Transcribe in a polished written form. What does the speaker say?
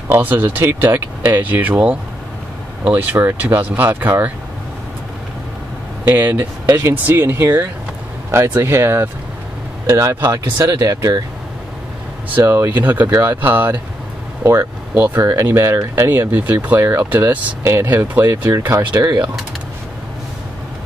Also has a tape deck, as usual, at least for a 2005 car. And as you can see in here, I actually have an iPod cassette adapter, so you can hook up your iPod, or, well, for any matter, any MP3 player up to this, and have it play through the car stereo.